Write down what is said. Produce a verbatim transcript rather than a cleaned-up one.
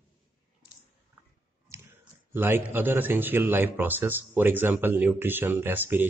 Like other essential life processes, for example nutrition, respiration.